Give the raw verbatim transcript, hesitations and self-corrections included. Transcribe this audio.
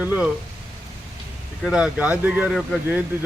ఇక్కడ గాంధీ గారి యొక్క జయంతి.